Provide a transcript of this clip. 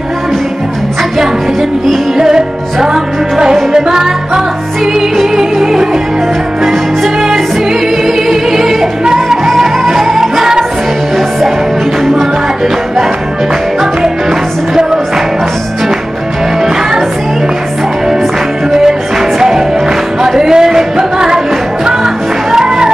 At jeg er den lille, som du drille mig og sige. Så vil jeg sige, kan du se dig selv, du må rette vej, og penge så klogest af os to. Kan du se dig selv, måske du ellers vil tage og høre lidt på mig i.